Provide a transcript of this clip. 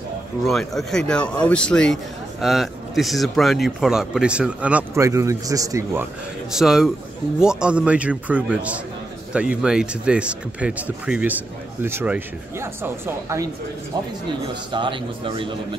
Right, okay, now obviously this is a brand new product, but it's an upgrade on an existing one. So what are the major improvements that you've made to this compared to the previous iteration? Yeah, so I mean, obviously you're starting with very little